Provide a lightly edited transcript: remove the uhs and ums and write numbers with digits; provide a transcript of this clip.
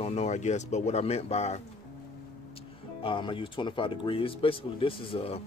Don't know, I guess, but what I meant by I use 25 degrees. Basically, this is a